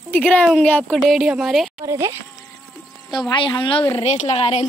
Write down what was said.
दिख रहे होंगे आपको डैडी हमारे। थे तो भाई हम लोग रेस लगा रहे हैं।